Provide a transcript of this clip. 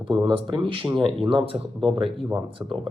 Купує у нас приміщення, і нам це добре, і вам це добре.